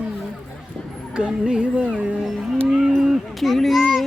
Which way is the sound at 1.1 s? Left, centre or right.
Centre.